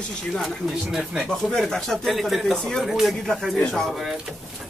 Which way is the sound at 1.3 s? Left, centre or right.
Centre.